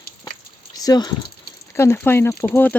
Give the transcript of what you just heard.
Все, така нефайна погода.